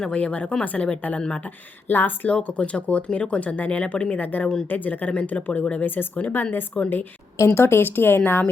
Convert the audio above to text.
పోయే వరకు మసాలా పెట్టాలన్నమాట. లాస్ట్లో ఒక కొంచెం కొత్తిమీర, కొంచెం ధనియాల పొడి, మీ దగ్గర ఉంటే జీలకర్ర మెంతుల పొడి కూడా వేసేసుకొని బంద్ చేసుకోండి. ఎంతో టేస్టీ అయిన.